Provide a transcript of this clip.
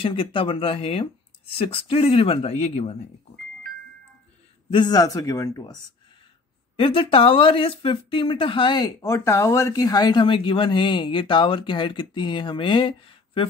कितना बन रहा है, 60 डिग्री बन रहा है, ये गिवन है एक और, this is also given to us. If the tower is 50 metre high, और टावर की हाइट हमें गिवन है, ये टावर की हाइट कितनी है हमें?